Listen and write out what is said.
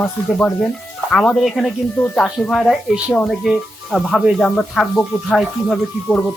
মাছ নিতে পারবেন। আমাদের এখানে কিন্তু চাষি ভাইরা এসে অনেকে ভাবে যে আমরা থাকবো কোথায়, কিভাবে কি করব।